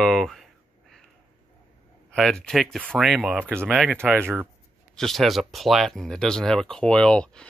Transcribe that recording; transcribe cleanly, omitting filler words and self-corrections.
So I had to take the frame off because the magnetizer just has a platen. It doesn't have a coil.